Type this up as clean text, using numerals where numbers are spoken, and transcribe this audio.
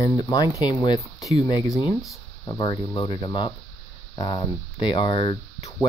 And mine came with two magazines. I've already loaded them up. They are